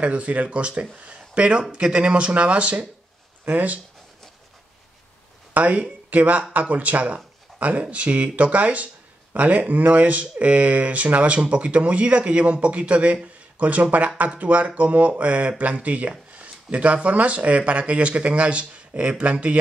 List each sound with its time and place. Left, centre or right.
0.0 s speech: right
3.4 s speech: right
5.5 s speech: right